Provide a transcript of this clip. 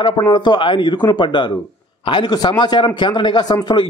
ఆరోపణలతో ఆయన ఇరుకును పడ్డారు. ఆయనకు సమాచారం కేంద్ర నిఘా సంస్థలు.